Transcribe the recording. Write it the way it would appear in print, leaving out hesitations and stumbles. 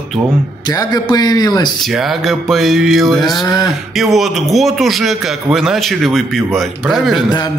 Потом тяга появилась. Тяга появилась. Да. И вот год уже, как вы начали выпивать, правильно? Да.